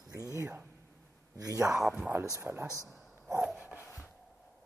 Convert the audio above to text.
Wir haben alles verlassen.